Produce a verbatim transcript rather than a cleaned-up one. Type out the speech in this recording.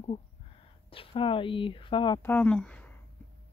Trwa i chwała Panu.